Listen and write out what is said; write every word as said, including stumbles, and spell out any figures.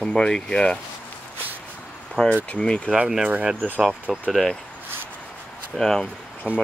Somebody uh, prior to me, because I've never had this off till today. Um, somebody.